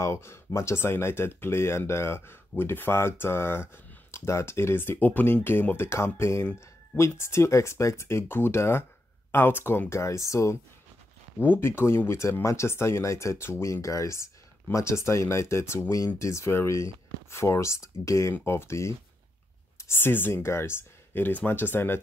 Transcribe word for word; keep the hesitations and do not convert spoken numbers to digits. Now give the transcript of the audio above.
Manchester United play, and uh, with the fact uh, that it is the opening game of the campaign, we still expect a good uh, outcome, guys. So we'll be going with a Manchester United to win, guys. Manchester United to win this very first game of the season, guys. It is Manchester United.